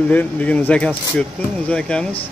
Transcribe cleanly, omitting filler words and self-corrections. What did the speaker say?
Ligini zakaz qilib ketdi o'zi akamiz.